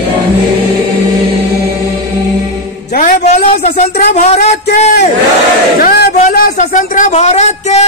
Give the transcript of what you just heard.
जय बोलो स्वतंत्र भारत के, जय बोलो स्वतंत्र भारत के।